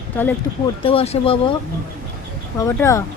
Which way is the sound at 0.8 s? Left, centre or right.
Left.